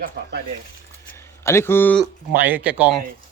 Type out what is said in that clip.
ก็ฝาป้ายแดง อันนี้คือใหม่แกะกล่อง